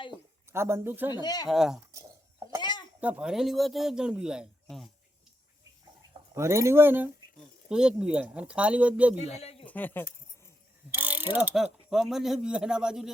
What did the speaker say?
આ બંદૂક છે ને, હા. તો ભરેલી હોય તો એક જણ બીવાય. ભરેલી હોય ને તો એક બીવાય અને ખાલી હોય તો બે બીવાય. એટલે અમને બીવાય ના બાજુ.